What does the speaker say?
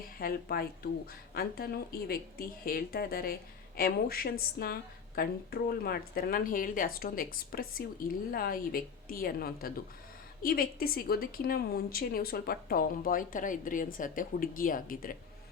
Help ಆಯಿತು ಅಂತಲೂ ಈ ವ್ಯಕ್ತಿ ಹೇಳ್ತಾ ಇದ್ದಾರೆ. ಎಮೋಷನ್ಸ್ನ ಕಂಟ್ರೋಲ್ ಮಾಡ್ತಿದ್ದಾರೆ. ನಾನು ಹೇಳಿದೆ, ಅಷ್ಟೊಂದು ಎಕ್ಸ್ಪ್ರೆಸಿವ್ ಇಲ್ಲ ಈ ವ್ಯಕ್ತಿ ಅನ್ನುವಂಥದ್ದು. ಈ ವ್ಯಕ್ತಿ ಸಿಗೋದಕ್ಕಿಂತ ಮುಂಚೆ ನೀವು ಸ್ವಲ್ಪ ಟಾಮ್ ಬಾಯ್ ಥರ ಇದ್ರಿ ಅನ್ಸತ್ತೆ, ಹುಡುಗಿ ಆಗಿದ್ರೆ.